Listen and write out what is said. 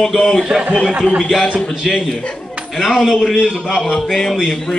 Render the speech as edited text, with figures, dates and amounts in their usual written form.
On going, we kept pulling through. We got to Virginia. And I don't know what it is about my family and friends.